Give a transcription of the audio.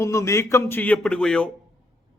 നിന്ന് നീക്കം ചെയ്യപ്പെടുകയോ.